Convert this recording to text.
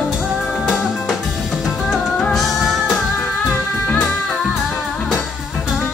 (no speech)